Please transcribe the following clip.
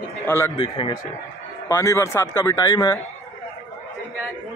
अलग दिखेंगे शेर। पानी बरसात का भी टाइम है।